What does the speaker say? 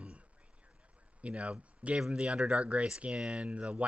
You know, gave him the Underdark gray skin, the